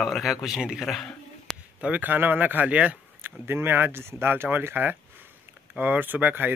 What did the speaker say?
रखा है, कुछ नहीं दिख रहा। तो अभी खाना वाना खा लिया है, दिन में आज दाल चावल ही खाया और सुबह खाई।